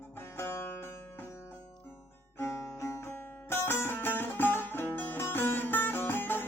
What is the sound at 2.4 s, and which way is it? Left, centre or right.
Music, left.